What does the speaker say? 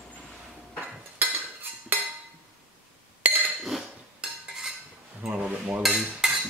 I want a little bit more of these.